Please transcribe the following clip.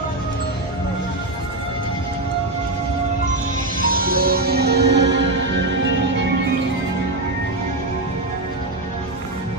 (no speech)